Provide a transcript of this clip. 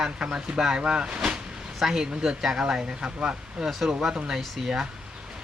การคำอธิบายว่า สาเหตุมันเกิดจากอะไรนะครับ ว่าสรุปว่าตรงไหนเสีย